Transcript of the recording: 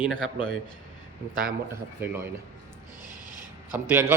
นี้นะครับรอย น้ำตามดนะครับลอยๆนะ คำเตือนก็